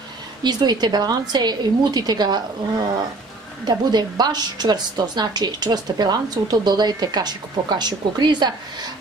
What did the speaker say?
Izdvojite belance i mutite ga da bude baš čvrsto, znači čvrsto belance, u to dodajte kašiku po kašiku griza.